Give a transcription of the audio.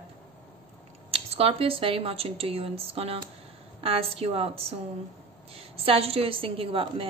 Scorpio is very much into you and it's gonna ask you out soon. Sagittarius thinking about marriage.